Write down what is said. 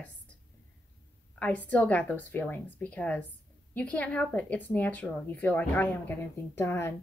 I still got those feelings because you can't help it. It's natural. You feel like I haven't got anything done.